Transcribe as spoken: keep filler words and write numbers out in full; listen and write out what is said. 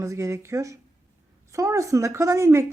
Gerekiyor. Sonrasında kalan ilmekleri